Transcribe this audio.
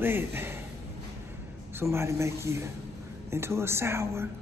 Let somebody make you into a sour.